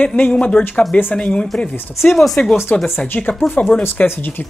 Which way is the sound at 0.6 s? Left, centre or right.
Left.